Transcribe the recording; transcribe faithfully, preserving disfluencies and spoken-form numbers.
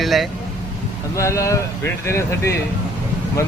आहे. आम्हाला भेट देण्यासाठी.